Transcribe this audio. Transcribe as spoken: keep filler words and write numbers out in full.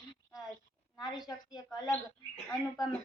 નારી શક્તિ એક અલગ અનુપમ.